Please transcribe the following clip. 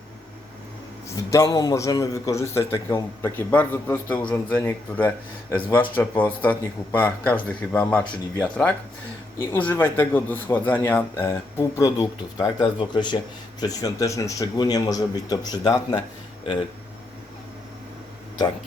W domu możemy wykorzystać takie bardzo proste urządzenie, które zwłaszcza po ostatnich upałach każdy chyba ma, czyli wiatrak, i używać tego do schładzania półproduktów. Tak? Teraz w okresie przedświątecznym szczególnie może być to przydatne.